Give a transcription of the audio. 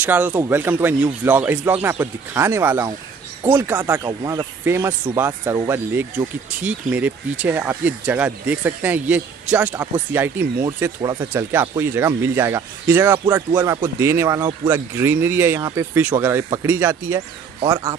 नमस्कार दोस्तों, welcome to my new vlog. इस व्लॉग में आपको दिखाने वाला हूँ कोलकाता का one of the famous Subhash Sarovar lake, जो कि ठीक मेरे पीछे है। आप ये जगह देख सकते हैं। ये जस्ट आपको CIT मोड़ से थोड़ा सा चल के आपको ये जगह मिल जाएगा। ये जगह पूरा टूर मैं आपको देने वाला हूँ। पूरा ग्रीनरी है यहाँ पे, फिश वगैरह भी पकड़ी जाती है और आप।